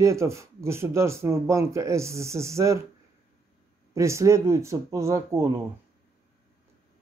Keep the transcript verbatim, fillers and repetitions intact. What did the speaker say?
Билетов Государственного банка СССР преследуются по закону.